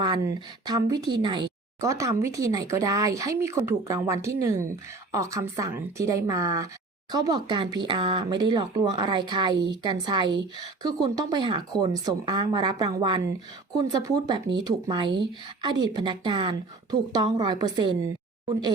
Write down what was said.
ลทำวิธีไหนก็ทำวิธีไหนก็ได้ให้มีคนถูกรางวัลที่หนึ่งออกคำสั่งที่ได้มา เขาบอกการ PR ไม่ได้หลอกลวงอะไรใคร กรรชัย คือคุณต้องไปหาคนสมอ้างมารับรางวัล คุณจะพูดแบบนี้ถูกไหม อดีตพนักงานถูกต้อง100%คุณเอ